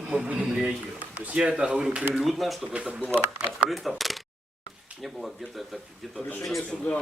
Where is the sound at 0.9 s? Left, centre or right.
Right.